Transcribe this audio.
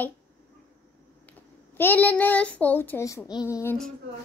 Villainous Foto's vriend.